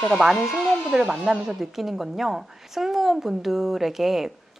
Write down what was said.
제가 많은 승무원분들을 만나면서 느끼는 건요, 승무원분들에게